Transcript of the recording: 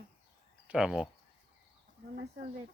Czemu? Bo one są.